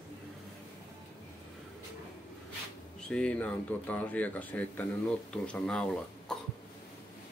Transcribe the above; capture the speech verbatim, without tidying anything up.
Siinä on tuota asiakas heittänyt nuttunsa naulakko.